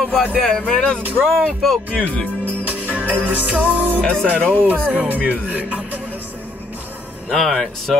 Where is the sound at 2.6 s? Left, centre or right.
Right.